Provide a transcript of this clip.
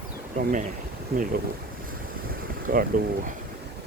ก็ไม่รู้ ก็ดู